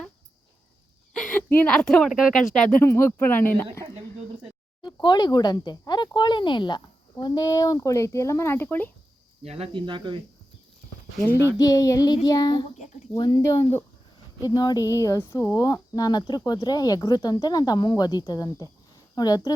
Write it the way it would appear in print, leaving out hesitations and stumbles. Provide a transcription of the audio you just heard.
ನೀನು ಅರ್ಥ ಮಾಡ್ಕೋಬೇಕಷ್ಟೇ, ಅದನ್ನು ಮೂಗ್ ಪ್ರಾಣಿನ. ಇದು ಕೋಳಿ ಗೂಡಂತೆ. ಅರೆ, ಕೋಳಿನೇ ಇಲ್ಲ, ಒಂದೇ ಒಂದು ಕೋಳಿ ಐತಿ. ಎಲ್ಲಮ್ಮ ನಾಟಿ ಕೋಳಿ? ಎಲ್ಲ ತಿಂದಾಕವೆ. ಎಲ್ಲಿದ್ಯಾ, ಎಲ್ಲಿದ್ಯಾ? ಒಂದೇ ಒಂದು. ಇದು ನೋಡಿ ಹಸು, ನಾನು ಹತ್ರಕ್ಕೆ ಹೋದರೆ ಎಗರುತ್ತಂತೆ, ನನ್ನ ತಮ್ಮಂಗೆ ಒದೀತದಂತೆ ನೋಡಿ ಹತ್ರ.